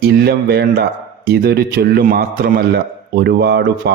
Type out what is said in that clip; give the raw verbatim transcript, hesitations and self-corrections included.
ഇല്ലം വേണ്ട, ഇതൊരു ചൊല്ലു മാത്രമല്ല, ഒരുപാട്.